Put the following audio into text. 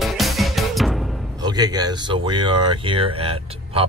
Okay, guys, so we are here at